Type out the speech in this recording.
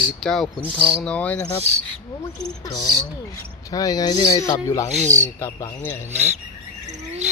เจ้าขุนทองน้อยนะครับ โอ้มันกินตับ ใช่ไงนี่ไงตับอยู่หลังนี่ตับหลังเนี่ยเห็นไหม